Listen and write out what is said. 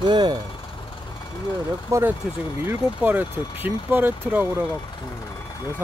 네, 이게 렉 팔레트 지금 7팔레트 빈 팔레트라고 그래갖고.